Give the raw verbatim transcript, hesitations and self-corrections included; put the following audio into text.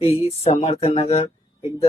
तेही समर्थनगर एकदम.